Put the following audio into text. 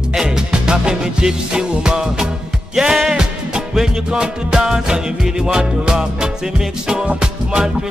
Hey, I feel me gypsy woman. Yeah, when you come to dance and you really want to rock, say make sure man.